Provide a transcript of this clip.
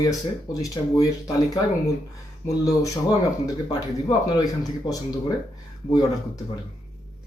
আছে, 25টা বইয়ের তালিকা এবং মূল্য সহ আমি আপনাদেরকে পাঠিয়ে দিব। আপনারা ওইখান থেকে পছন্দ করে বই অর্ডার করতে পারেন।